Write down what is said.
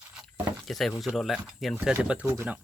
จะใส่ผงชูรสแล้วเรียนมะเขือใส่ปลาทูพี่น้อง